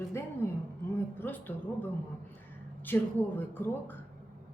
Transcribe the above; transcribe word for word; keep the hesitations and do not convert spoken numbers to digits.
Родиною ми просто робимо черговий крок.